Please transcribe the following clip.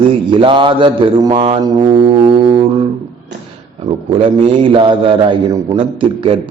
இலாத பெருமான் ஊர். குலமே இல்லாதாராயினும் குணத்திற்கேற்ப.